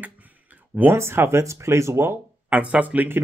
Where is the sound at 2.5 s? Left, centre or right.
Right.